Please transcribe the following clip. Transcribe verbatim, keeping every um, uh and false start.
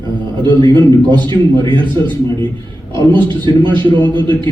ಅದೊಂದು even costume rehearsals ಮಾಡಿ, almost cinema ಶುರು ಆಗೋದಕ್ಕಿಂತ.